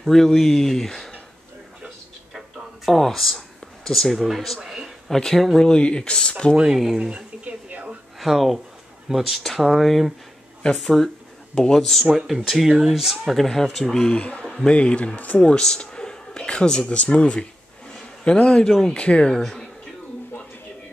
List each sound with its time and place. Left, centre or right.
0.0 s speech: centre
2.9 s speech: centre
4.6 s a sound: centre
5.1 s speech: centre
5.6 s speech: centre
6.5 s speech: centre
7.4 s television: right
8.2 s speech: centre
10.6 s speech: centre
14.1 s speech: left
18.9 s speech: left